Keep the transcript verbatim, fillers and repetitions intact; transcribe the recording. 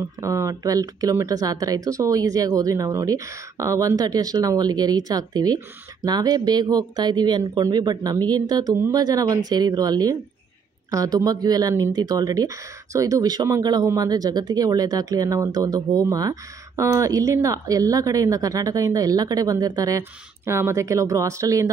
Twelve kilometres ಆ ಥರ ಇತ್ತು. ಸೊ ಈಸಿಯಾಗಿ ಹೋದ್ವಿ ನಾವು ನೋಡಿ. ಒನ್ ತರ್ಟಿ ಅಷ್ಟರಲ್ಲಿ ನಾವು ಅಲ್ಲಿಗೆ ರೀಚ್ ಆಗ್ತೀವಿ. ನಾವೇ ಬೇಗ ಹೋಗ್ತಾ ಇದ್ದೀವಿ ಅಂದ್ಕೊಂಡ್ವಿ, ಬಟ್ ನಮಗಿಂತ ತುಂಬ ಜನ ಬಂದು ಸೇರಿದರು ಅಲ್ಲಿ. ತುಂಬ ಕ್ಯೂ ಎಲ್ಲ ನಿಂತಿತ್ತು ಆಲ್ರೆಡಿ. ಸೊ ಇದು ವಿಶ್ವಮಂಗಳ ಹೋಮ ಅಂದರೆ ಜಗತ್ತಿಗೆ ಒಳ್ಳೆಯದಾಗಲಿ ಅನ್ನೋವಂಥ ಒಂದು ಹೋಮ. ಇಲ್ಲಿಂದ ಎಲ್ಲ ಕಡೆಯಿಂದ, ಕರ್ನಾಟಕದಿಂದ ಎಲ್ಲ ಕಡೆ ಬಂದಿರ್ತಾರೆ. ಮತ್ತು ಕೆಲವೊಬ್ಬರು ಆಸ್ಟ್ರೇಲಿಯಿಂದ.